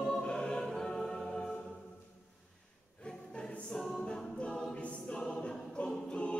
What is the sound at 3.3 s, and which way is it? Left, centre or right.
Choir, centre.